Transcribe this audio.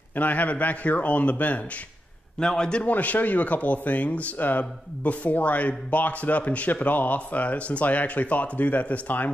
And I have it back here on the bench. Now, I did want to show you a couple of things before I box it up and ship it off, since I actually thought to do that this time.